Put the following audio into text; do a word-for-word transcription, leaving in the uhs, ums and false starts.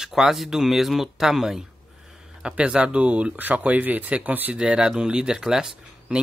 Quase do mesmo tamanho. Apesar do Shockwave ser considerado um Leader Class, nem.